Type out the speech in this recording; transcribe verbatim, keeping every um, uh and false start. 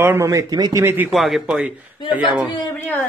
Metti, metti, metti qua che poi Me l'ho fatto vedere prima.